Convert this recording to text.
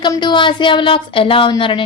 Welcome to Asiya vlogs. ఎలా ఉన్నారు?